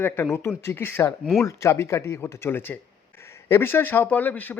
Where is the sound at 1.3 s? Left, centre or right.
Left.